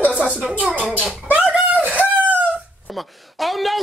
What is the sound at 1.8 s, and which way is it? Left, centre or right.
Chicken, right.